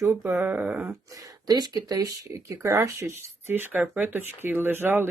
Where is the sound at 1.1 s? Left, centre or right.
Right.